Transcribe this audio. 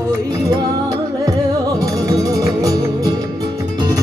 Igual.